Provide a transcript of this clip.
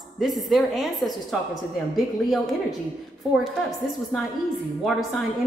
This is their ancestors talking to them. Big Leo energy. Four of Cups. This was not easy. Water sign.